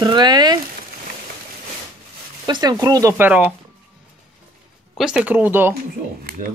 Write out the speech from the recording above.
3. Questo è un crudo però. Questo è crudo. Non so.